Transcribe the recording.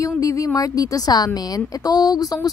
Yung DV Mart dito sa amin. Ito, gustong gusto.